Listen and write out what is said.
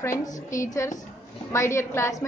Friends, teachers, my dear classmates.